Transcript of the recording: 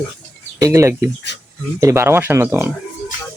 এগুলা কি? এই 12 মাসের না তোমার?